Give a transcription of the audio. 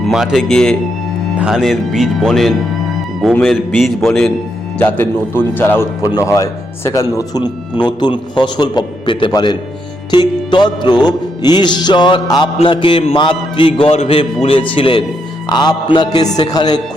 মাঠে গিয়ে ধানের বীজ বনেন, গমের বীজ বনেন, যাতে নতুন চারা উৎপন্ন হয়, সেখানে নতুন নতুন ফসল পেতে পারেন। ঠিক তদ্রূপ ঈশ্বর আপনাকে মাতৃগর্ভে বুনেছিলেন, আপনাকে সেখানে।